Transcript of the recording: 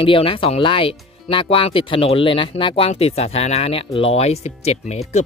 เดียวนะ2 ไร่หน้ากว้างติดถนนเลยนะหน้ากว้างติดสาธารณะเนี่ย117 เมตรเกือบ